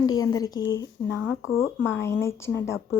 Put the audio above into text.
అండి అందరికీ. నాకు మా ఆయన ఇచ్చిన డబ్బు.